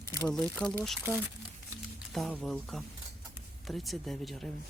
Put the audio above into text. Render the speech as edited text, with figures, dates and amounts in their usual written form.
Велика ложка та вилка 39 гривень.